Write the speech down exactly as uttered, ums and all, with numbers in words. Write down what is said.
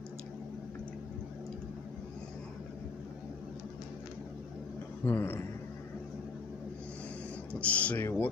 Hmm. Let's see, what